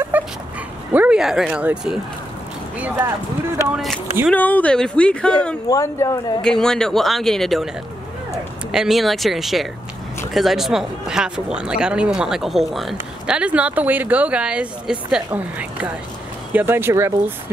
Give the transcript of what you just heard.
Where are we at right now, Lexi? We is at Voodoo Doughnut. You know that if we come, Get one donut. Getting one donut. Well, I'm getting a donut. And me and Lexi are going to share. Because I just want half of one. I don't even want a whole one. That is not the way to go, guys. It's the, oh my God. You a bunch of rebels.